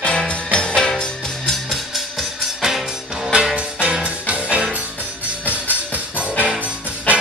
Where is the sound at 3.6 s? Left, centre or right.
Right.